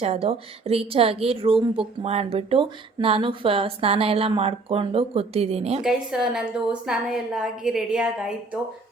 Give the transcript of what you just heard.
ಅದು ರೀಚ್ ಆಗಿ room book ಮಾಡಿಬಿಟ್ಟು ನಾನು ಸ್ನಾನ ಎಲ್ಲ ಮಾಡಿಕೊಂಡು ಕೂತಿದ್ದೀನಿ. ಗೈಸ್, ನಂದು ಸ್ನಾನ ಎಲ್ಲ ಆಗಿ ರೆಡಿಯಾಗಾಯಿತು.